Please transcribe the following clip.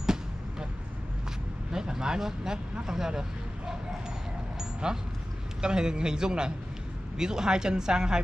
Đấy, thoải mái luôn. Đấy, lắc làm sao được. Đó. Các bạn hình dung này. Ví dụ hai chân sang hai.